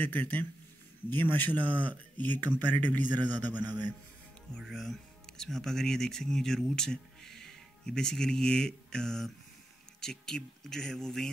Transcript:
Check करते हैं। ये माशाल्लाह ये कंपैरेटिवली ज़रा ज़्यादा बना हुआ है और इसमें आप अगर ये देख सकेंगे जो रूट्स हैं ये बेसिकली ये चिक की जो है वो वेन।